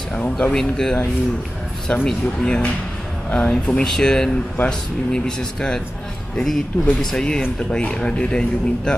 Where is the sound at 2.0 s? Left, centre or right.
Centre.